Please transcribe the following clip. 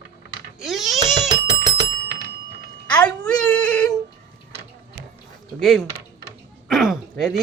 I win! So game. Ready?